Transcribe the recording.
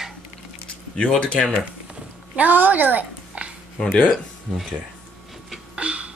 You hold the camera. No, do it. You want to do it? Okay.